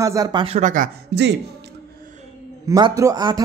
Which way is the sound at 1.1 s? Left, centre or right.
Right.